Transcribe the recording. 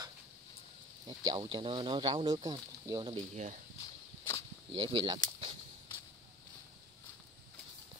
Ép chậu cho nó ráo nước á, vô nó bị dễ bị lật.